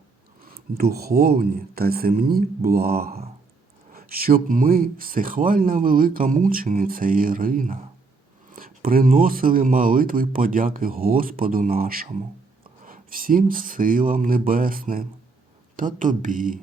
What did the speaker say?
Духовні та земні блага, щоб ми, всехвальна велика мучениця Ірина, приносили молитви подяки Господу нашому, всім силам небесним та Тобі.